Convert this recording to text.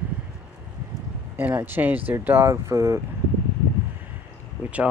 And I changed their dog food, which